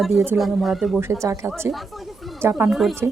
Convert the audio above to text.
দিয়েছিল, আমি মোড়াতে বসে চা খাচ্ছি, চা পান করছি।